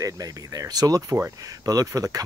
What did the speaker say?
It may be there. So look for it. But look for the